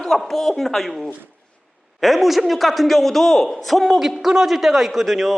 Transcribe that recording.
가 뽕 나요. M56 같은 경우도 손목이 끊어질 때가 있거든요.